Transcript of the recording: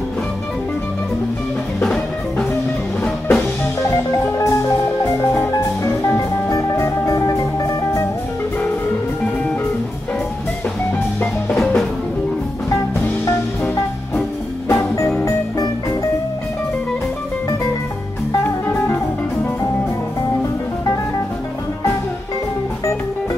(no speech)